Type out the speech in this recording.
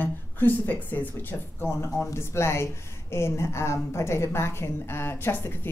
Crucifixes, which have gone on display by David Mack in Chester Cathedral.